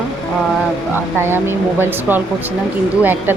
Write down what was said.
তাই আমি mobile scroll করছিলাম, কিন্তু একটা।